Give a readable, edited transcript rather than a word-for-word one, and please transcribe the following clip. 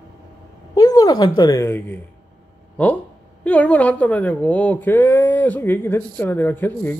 얼마나 간단해요, 이게. 어? 이게 얼마나 간단하냐고. 계속 얘기를 해줬잖아. 내가 계속 얘기.